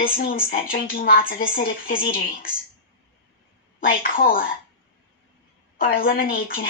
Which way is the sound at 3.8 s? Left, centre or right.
Left.